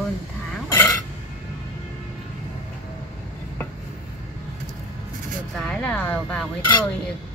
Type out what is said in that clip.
Hơn tháng rồi đấy. Được cái là vào cái thời.